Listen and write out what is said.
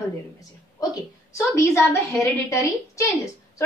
दे रही हूँ मैं सिर्फ। Okay, so these are the hereditary changes. So